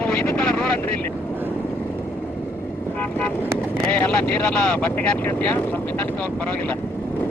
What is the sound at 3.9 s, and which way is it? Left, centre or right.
Speech, left.